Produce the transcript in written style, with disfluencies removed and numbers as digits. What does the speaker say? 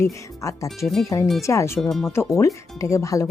আর তার জন্য এখানে নিয়েছি 250 গ্রাম মতো ওল। এটাকে ভালো।